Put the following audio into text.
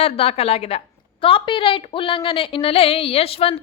ದಾಖಲಾಗಿದೆ. ಕಾಪಿರೈಟ್ ಉಲ್ಲಂಘನೆ ಹಿನ್ನೆಲೆ ಯಶವಂತ್.